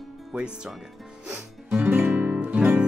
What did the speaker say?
Way stronger. Now the